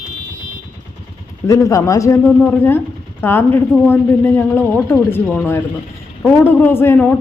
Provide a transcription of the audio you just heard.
ഇതിൽ തമാശ എന്തെന്ന് പറഞ്ഞാൽ കാറിന്റെ അടുത്ത് പോകാൻ പിന്നെ ഞങ്ങൾ ഓട്ടോ പിടിച്ച് പോകണമായിരുന്നു. റോഡ് ക്രോസ് ചെയ്യാൻ.